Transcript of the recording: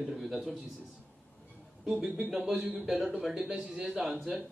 Interview. That's what she says. Two big, big numbers you give, tell her to multiply, she says the answer.